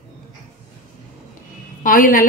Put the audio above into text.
oil நல்லா